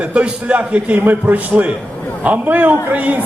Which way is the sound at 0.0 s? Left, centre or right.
Right.